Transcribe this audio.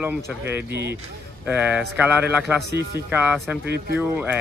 Cercherei di scalare la classifica sempre di più.